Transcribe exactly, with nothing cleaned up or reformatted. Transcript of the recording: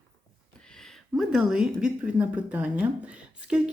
Ми дали відповідь на питання, скільки